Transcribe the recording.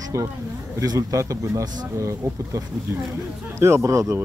Что результаты бы нас опытов удивили. И обрадовали.